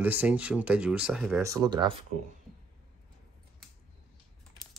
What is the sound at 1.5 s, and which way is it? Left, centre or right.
Speech, centre.